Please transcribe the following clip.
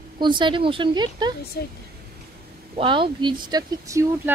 কোন সাইডে মোশন গেটটা? ওয়াও, ব্রিজটা কি কিউট।